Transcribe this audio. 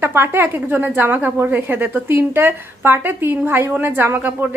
পাটে এক একজনের জামা কাপড় রেখে দেয়। তো তিনটে পাটে তিন ভাই বোনের জামা কাপড়।